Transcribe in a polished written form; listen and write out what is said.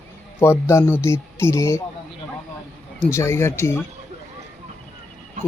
পদ্মা নদীর তীরে জায়গাটি।